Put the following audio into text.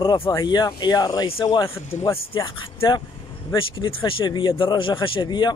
Rrafahiya, ya rrayes-a wa ixeddem, wa testiḥeqq ḥetta بشكليت خشبية، دراجة خشبية.